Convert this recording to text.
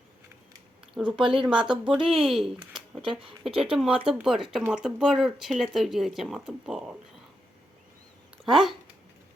রূপালীর মাতব্বরি, এটা এটা একটা মাতব্বর, একটা মাতব্বর ছেলে তৈরি হয়েছে, মাতব্বর। হ্যাঁ।